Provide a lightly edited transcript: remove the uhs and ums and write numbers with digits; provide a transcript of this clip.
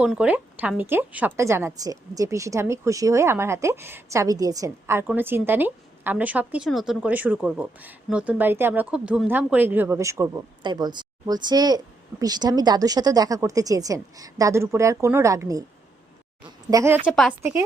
Phone করে ঠাম্মিকে সবটা জানাচ্ছে যে পিসি ঠাম্মি খুশি হয়ে আমার হাতে চাবি দিয়েছেন, আর কোনো চিন্তা নেই, আমরা সব কিছু নতুন করে শুরু করব। নতুন বাড়িতে আমরা খুব ধুমধাম করে গৃহপ্রবেশ করব। তাই বলছে পিসি ঠাম্মি দাদুর সাথেও দেখা করতে চেয়েছেন, দাদুর উপরে আর কোনো রাগ নেই। দেখা যাচ্ছে 5 থেকে